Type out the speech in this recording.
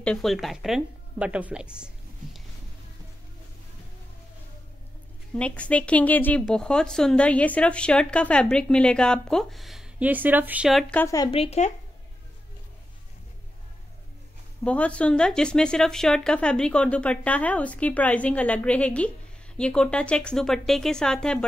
Beautiful pattern butterflies. Next देखेंगे जी, बहुत सुंदर, ये सिर्फ शर्ट का फैब्रिक मिलेगा आपको, ये सिर्फ शर्ट का फैब्रिक है, बहुत सुंदर, जिसमें सिर्फ शर्ट का फैब्रिक और दुपट्टा है, उसकी प्राइसिंग अलग रहेगी। ये कोटा चेक्स दुपट्टे के साथ है।